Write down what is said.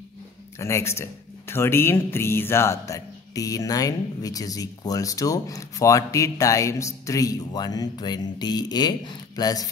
Next 13 3s are 39, which is equals to 40 times 3, 120a plus.